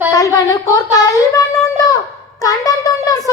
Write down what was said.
கல்வனுக்கோர் கல்வன் உண்டோ கண்டன் துண்டம்.